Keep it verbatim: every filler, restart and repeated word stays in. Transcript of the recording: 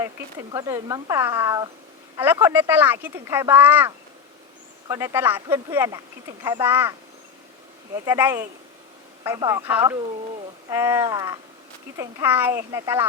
คิดถึงคนอื่นมั้งเปล่าอ่ะแล้วคนในตลาดคิดถึงใครบ้าง คนในตลาดเพื่อนๆอ่ะ คิดถึงใครบ้าง เดี๋ยวจะได้ไปบอกเขา ดู เออ คิดถึงใครในตลาด